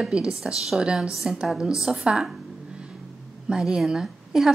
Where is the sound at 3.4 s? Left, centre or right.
Centre.